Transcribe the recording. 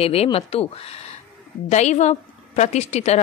ಮತ್ತು ದೈವ ಪ್ರತಿಷ್ಠಿತರ.